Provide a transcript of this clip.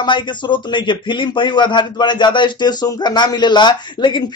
कमाई के स्रोत नहीं के, फिल्म पर ही आधारित बाड़े, ज्यादा स्टेज शो उनका ना मिलेला, लेकिन।